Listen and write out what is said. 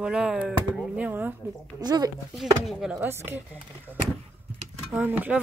Voilà le luminaire, voilà. Donc, je vais juste ouvrir la vasque. Hein, donc la